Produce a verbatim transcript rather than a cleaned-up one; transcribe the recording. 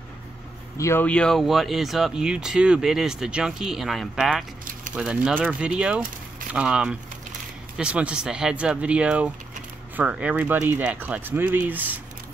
Yo, yo, what is up, YouTube? It is the Junkie, and I am back with another video. Um, this one's just a heads-up video for everybody that collects movies.